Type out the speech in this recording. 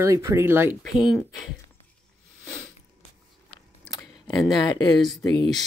Really pretty light pink. And that is the